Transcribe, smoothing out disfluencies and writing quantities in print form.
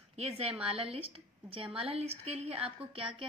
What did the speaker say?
ये जयमाला लिस्ट के लिए आपको क्या क्या